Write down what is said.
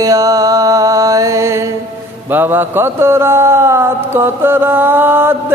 আয়। বাবা কত রাত কত রাত।